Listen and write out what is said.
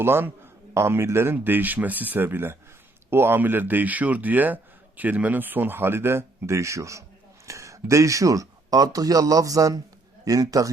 Olan amillerin değişmesi sebebiyle. O amiller değişiyor diye kelimenin son hali de değişiyor. Değişiyor. Artık ya lafzan yani.